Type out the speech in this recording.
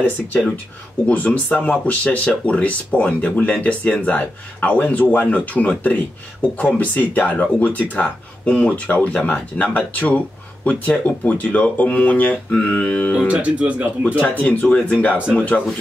Sikutshela ukuthi ukuze umsamo wakho usheshe uresponde kulento esiyenzayo, awenze u1 no 2 no 3 ukukhombisa idalwa ukuthi cha, umuthi uyawudla manje. Number 2, uthe ubhuti lo omunye Uthatha insuku ezingaphi umuthi wakho? Uthatha insuku ezingakhi umuthi wakho?